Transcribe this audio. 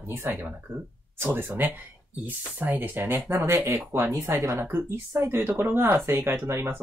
2歳ではなく、そうですよね。1歳でしたよね。なので、ここは2歳ではなく1歳というところが正解となります。